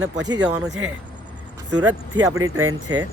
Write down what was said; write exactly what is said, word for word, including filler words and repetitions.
અને પછી જવાનું છે. સુરતથી આપણી ટ્રેન છે.